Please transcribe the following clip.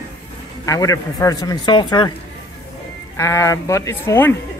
I would have preferred something softer, but it's fine.